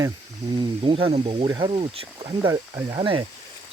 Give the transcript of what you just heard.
농사는 뭐 올해 하루 한 달 아니 한 해.